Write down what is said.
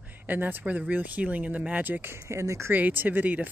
And that's where the real healing and the magic and the creativity to